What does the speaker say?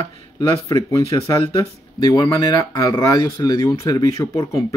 las frecuencias altas. De igual manera, al radio se le dio un servicio por completo.